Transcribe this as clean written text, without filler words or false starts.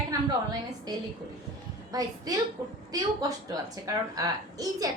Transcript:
এখন আমরা অনলাইনে সেলই করি ভাই, সেল করতেও কষ্ট আছে, কারণ এই যে।